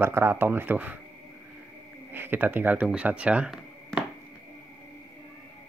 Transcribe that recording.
Keraton itu. Kita tinggal tunggu saja.